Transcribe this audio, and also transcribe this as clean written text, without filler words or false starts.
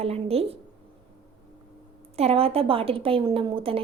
తర్వాత బాటిల్పై ఉన్న మూతను.